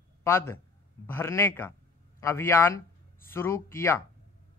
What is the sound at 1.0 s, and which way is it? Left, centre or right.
A man's voice, centre.